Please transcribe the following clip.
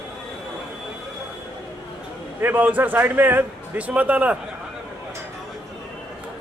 ये bouncer side में है, बीच मत आना।